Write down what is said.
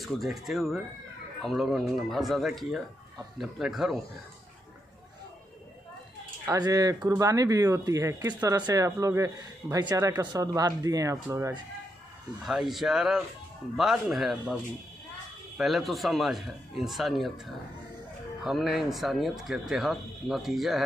इसको देखते हुए हम लोगों ने नमाज अदा किया अपने अपने घरों पे। आज कुर्बानी भी होती है, किस तरह से आप लोग भाईचारा का सद्भाव दिए हैं आप लोग आज? भाईचारा बाद में है बाबू, पहले तो समाज है, इंसानियत है। हमने इंसानियत के तहत नतीजा है।